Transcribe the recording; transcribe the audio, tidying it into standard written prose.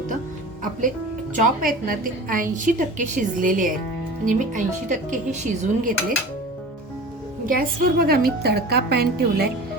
आपले चॉप आहेत ना, ते 80% शिजलेले आहेत, म्हणजे मी 80% हे शिजवून घेतले. गॅसवर बघा, मी तडका पॅन ठेवलाय.